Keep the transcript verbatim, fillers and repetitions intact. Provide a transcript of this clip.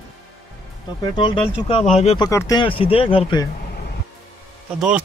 तो पेट्रोल डल चुका, अब हाईवे पकड़ते हैं सीधे घर पे। तो दोस्त।